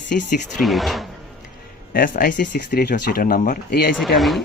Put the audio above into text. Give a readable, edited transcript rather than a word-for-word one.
638, SIC 638 হচ্ছে এটার number. এই আইসিটা আমি